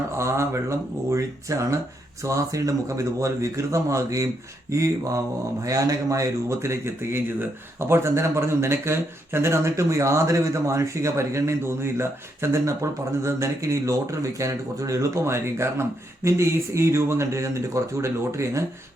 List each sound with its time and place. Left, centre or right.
0.2 s a man's voice: right